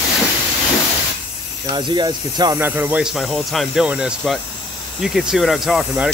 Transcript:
Now, as you guys can tell, I'm not going to waste my whole time doing this, but you can see what I'm talking about.